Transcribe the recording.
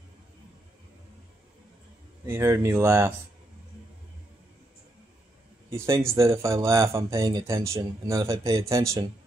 He heard me laugh. He thinks that if I laugh, I'm paying attention, and that if I pay attention,